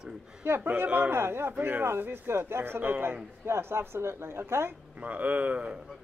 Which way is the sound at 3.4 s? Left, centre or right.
Right.